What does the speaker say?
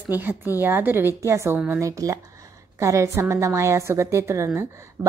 സ്നേഹത്തിന് യാതൊരു വ്യത്യാസവും വന്നിട്ടില്ല. കരൾ സംബന്ധമായ അസുഖത്തെ തുടർന്ന്.